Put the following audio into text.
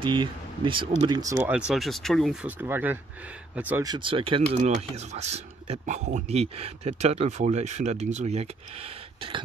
Die nicht unbedingt so als solches, Entschuldigung fürs Gewackel, als solche zu erkennen sind. Nur hier sowas, Ed Mahoney, der Turtle Folder, ich finde das Ding so jeck.